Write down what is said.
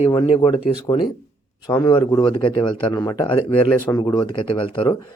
ఇవన్నీ కూడా తీసుకొని స్వామివారి గుడి వద్దకైతే వెళ్తారనమాట. అదే వీరలయ్య స్వామి గుడి వద్దకైతే వెళ్తారు.